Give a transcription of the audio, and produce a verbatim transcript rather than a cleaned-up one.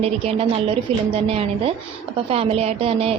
കണ്ടിരിക്കേണ്ട നല്ലൊരു ഫിലിം തന്നെയാണിത്. അപ്പോൾ ഫാമിലിയായിട്ട് തന്നെ.